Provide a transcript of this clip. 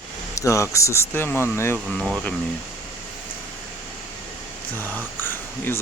Так, система не в нормі. Так, і